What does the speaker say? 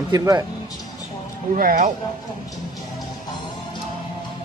จิ้มด้วย รู้แล้ว